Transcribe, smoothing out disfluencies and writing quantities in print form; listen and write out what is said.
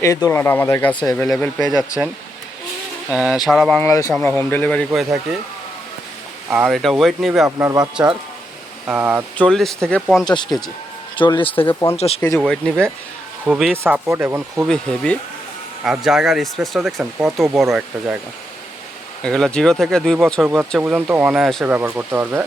এই দোলনাটা আমাদের কাছে অ্যাভেলেবেল পেয়ে যাচ্ছেন। সারা বাংলাদেশে আমরা হোম ডেলিভারি করে থাকি। আর এটা ওয়েট নেবে আপনার বাচ্চার 40 থেকে 50 কেজি, 40 থেকে 50 কেজি ওয়েট নেবে। খুবই সাপোর্ট এবং খুবই হেভি। আর জায়গার স্পেসটা দেখছেন কত বড় একটা জায়গা। এগুলো 0 থেকে 2 বছর বাচ্চা পর্যন্ত অনায়াসে ব্যবহার করতে পারবে।